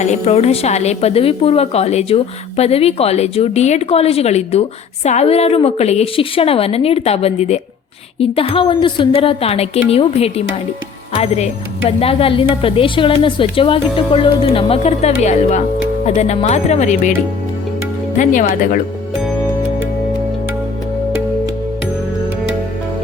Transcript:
ಪ್ರೌಢಶಾಲೆ, ಪದವಿ ಪೂರ್ವ ಕಾಲೇಜು, ಪದವಿ ಕಾಲೇಜು, D.Ed ಕಾಲೇಜುಗಳಿದ್ದು ಸಾವಿರಾರು ಮಕ್ಕಳಿಗೆ ಶಿಕ್ಷಣವನ್ನು ನೀಡ್ತಾ ಬಂದಿದೆ. ಇಂತಹ ಒಂದು ಸುಂದರ ತಾಣಕ್ಕೆ ನೀವು ಭೇಟಿ ಮಾಡಿ. ಆದರೆ ಬಂದಾಗ ಅಲ್ಲಿನ ಪ್ರದೇಶಗಳನ್ನು ಸ್ವಚ್ಛವಾಗಿಟ್ಟುಕೊಳ್ಳುವುದು ನಮ್ಮ ಕರ್ತವ್ಯ ಅಲ್ವಾ? ಅದನ್ನು ಮಾತ್ರ ಮರಿಬೇಡಿ. ಧನ್ಯವಾದಗಳು.